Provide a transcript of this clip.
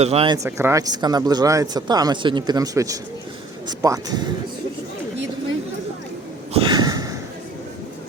Наближається, Краківська наближається. Та ми сьогодні підемо швидше спати. Їдемо.